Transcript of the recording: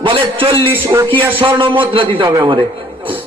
বলে 40 উকিয়া স্বর্ণ মুদ্রা দিতে হবে আমারে।